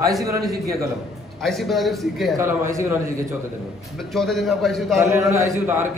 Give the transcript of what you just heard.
IC बनानी सीख गया कल हम। आईसी बनाने सीख गए। कल हम आईसी बनानी सीख गए चौथे दिन में। चौथे दिन में आपको आईसी उतार, कल इन्होंने आईसी उतार।